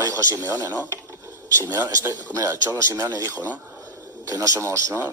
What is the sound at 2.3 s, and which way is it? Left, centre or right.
Speech, right.